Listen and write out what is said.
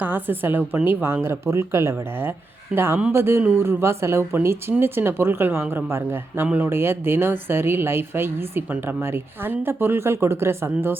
காசு செலவு பண்ணி வாங்குகிற பொருட்களை விட இந்த 50 100 ரூபா செலவு பண்ணி சின்ன சின்ன பொருட்கள் வாங்குகிறோம் பாருங்கள், நம்மளுடைய தினசரி லைஃப்பை ஈஸி பண்ணுற மாதிரி அந்த பொருட்கள் கொடுக்குற சந்தோஷம்.